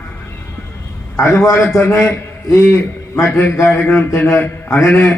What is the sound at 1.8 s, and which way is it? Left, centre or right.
A man's voice, left.